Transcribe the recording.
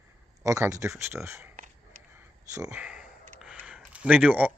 All kinds of different stuff. So they do all.